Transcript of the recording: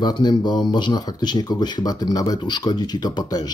Prywatnym, bo można faktycznie kogoś chyba tym nawet uszkodzić i to potężnie.